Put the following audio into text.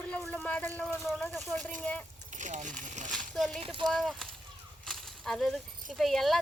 ஊரில் உள்ள மாடலில் ஒன்று ஒன்று சொல்கிறீங்க, சொல்லிட்டு போங்க. அது இப்போ எல்லா.